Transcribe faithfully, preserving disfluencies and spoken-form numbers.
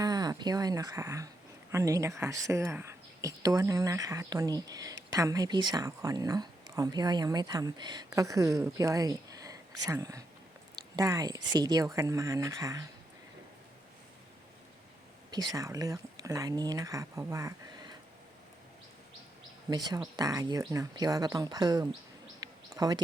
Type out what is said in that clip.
พี่อ้อยนะคะ อันนี้นะคะเสื้ออีกตัวนึงนะคะ ตัวนี้ทำให้พี่สาวก่อนเนาะของพี่อ้อยยังไม่ทำก็คือพี่อ้อย สั่ง ได้สีเดียวกันมานะคะ พี่สาวเลือกลายนี้นะคะ เพราะว่า ไม่ชอบตาเยอะเนาะพี่อ้อยก็ต้องเพิ่ม เพราะว่า